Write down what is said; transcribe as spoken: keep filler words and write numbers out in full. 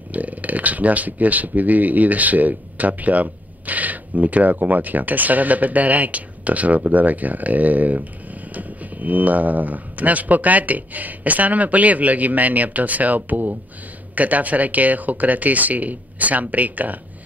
Εξυφνιάστηκες επειδή είδες ε, κάποια μικρά κομμάτια. Τα σαράντα πενταράκια. Τα σαράντα πενταράκια. Ε, να... Να σου πω κάτι. Αισθάνομαι πολύ ευλογημένη από το Θεό που κατάφερα και έχω κρατήσει σαν πρίκα.